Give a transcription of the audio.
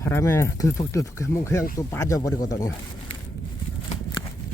바람에 들썩들썩 하면 그냥 또 빠져버리거든요.